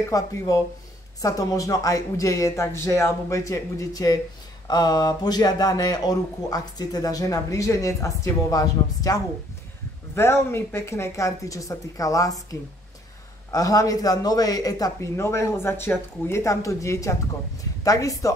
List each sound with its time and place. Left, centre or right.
0.1 s speech: left
4.6 s speech: left
10.1 s speech: left
13.5 s speech: left
15.1 s speech: left